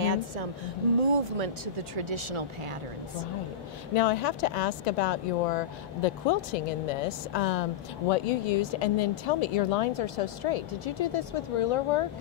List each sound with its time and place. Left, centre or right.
0.0 s music: right
1.1 s speech: right
3.9 s speech: left
8.1 s speech: left